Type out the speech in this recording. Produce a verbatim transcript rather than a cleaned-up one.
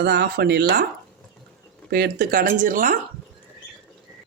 அதான் ஆஃப் பண்ணிடலாம். இப்போ எடுத்து கடைஞ்சிடலாம்.